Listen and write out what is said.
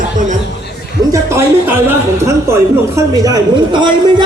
เพราะนั้น มึงจะต่อยไม่ต่อยวะ ผมท่านต่อยพระองค์ท่านไม่ได้ มึงต่อยไม่ได้